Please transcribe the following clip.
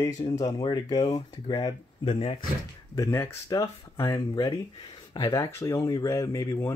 On where to go to grab the next stuff. I'm ready. I've actually only read maybe one.